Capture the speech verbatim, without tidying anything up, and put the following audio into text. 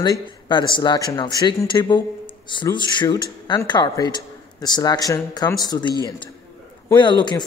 By the selection of shaking table, sluice chute, and carpet, the selection comes to the end. We are looking.